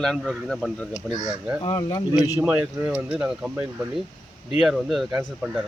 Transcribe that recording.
Land broking தான் பண்ணிருக்காங்க. இது விஷயமா ஏற்கனவே வந்து நாங்கள் கம்ப்ளைண்ட் பண்ணி டிஆர் வந்து அதை கேன்சல் பண்ணிட்டாரு.